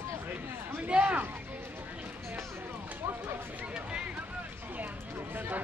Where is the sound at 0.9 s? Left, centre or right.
Right.